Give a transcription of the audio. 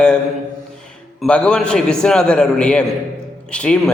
பகவான் ஸ்ரீ விஸ்வநாதர் அருளிய ஸ்ரீமத்.